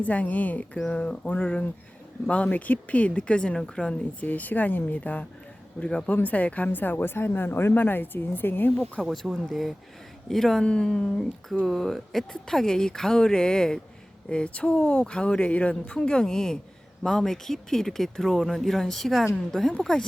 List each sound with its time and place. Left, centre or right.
0.0 s speech: left
4.3 s a woman's voice: left
9.0 s speech: centre